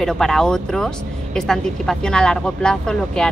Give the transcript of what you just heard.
Pero para otros, esta anticipación a largo plazo lo que